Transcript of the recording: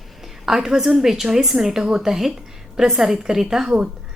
8 वाजून 42 मिनिटं होत आहेत. प्रसारित करीत आहोत.